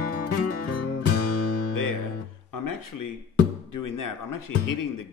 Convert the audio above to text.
There, I'm actually doing that. I'm actually hitting the